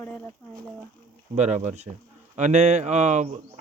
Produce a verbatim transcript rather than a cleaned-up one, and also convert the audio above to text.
પડેલા પાણી લેવા. બરાબર છે. અને અ,